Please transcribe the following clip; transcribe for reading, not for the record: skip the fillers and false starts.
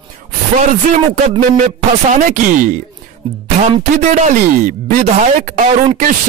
फर्जी मुकदमे में फंसाने की धमकी दे डाली। विधायक और उनके।